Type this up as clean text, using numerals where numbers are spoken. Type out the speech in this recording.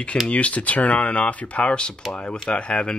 You can use to turn on and off your power supply without having